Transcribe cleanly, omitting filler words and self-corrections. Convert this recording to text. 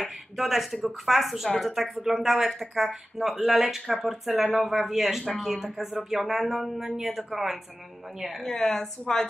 Dodać tego kwasu, żeby to tak wyglądało jak taka no, laleczka porcelanowa, wiesz, taka zrobiona, no nie do końca, no nie. Nie, słuchajcie.